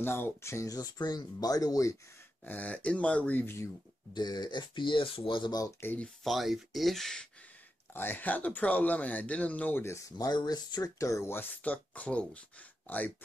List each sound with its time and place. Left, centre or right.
0.0 s speech: left
2.4 s speech: centre
4.1 s speech: left
6.2 s speech: centre
7.9 s speech: left
10.1 s speech: left
11.0 s speech: left
11.6 s speech: centre